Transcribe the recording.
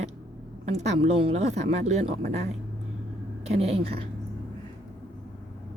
มันต่ำลงแล้วก็สามารถเลื่อนออกมาได้ แค่นี้เองค่ะ